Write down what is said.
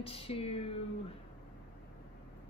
To.